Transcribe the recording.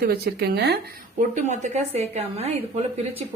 வச்சிருக்கேங்க. ஒட்டு மொத்தக்கா சேர்க்காம இது போல பிரிச்சு.